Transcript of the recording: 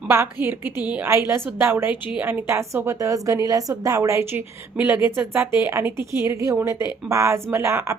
बा खीर किती आईला सुद्धा आवडायची आणि त्यासोबतच गणीला सुद्धा आवडायची. मी लगेचच जाते आणि ती खीर घेऊन येते. बा आज मला.